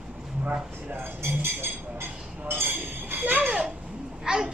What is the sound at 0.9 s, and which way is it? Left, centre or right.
Speech, right.